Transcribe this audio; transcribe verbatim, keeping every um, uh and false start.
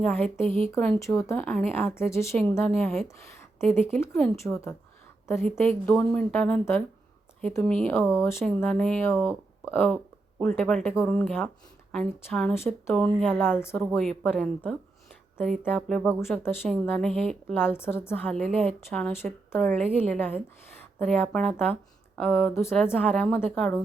आहे तेही क्रंची होतं आणि आतले जे शेंगदाणे आहेत ते देखील क्रंची होतात. तर इथे एक दोन मिनटानंतर हे तुम्ही शेंगदाणे उलटे पालटे करून घ्या आणि छान असे तळून घ्या लालसर होईपर्यंत. तर इथे आपले बघू शकता शेंगदाणे हे लालसर झालेले आहेत, छान असे तळले गेलेले आहेत. तर हे आपण आता दुसऱ्या झाऱ्यामध्ये काढून.